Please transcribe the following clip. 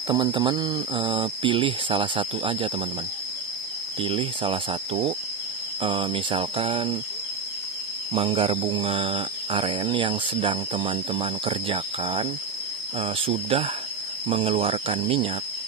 Teman-teman pilih salah satu aja teman-teman. Pilih salah satu, misalkan manggar bunga aren yang sedang teman-teman kerjakan sudah mengeluarkan minyak.